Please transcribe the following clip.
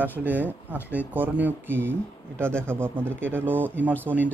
আসলে আসলে করণীয় কি এটা দেখাবো আপনাদেরকে। এটা হলো ইমারসন।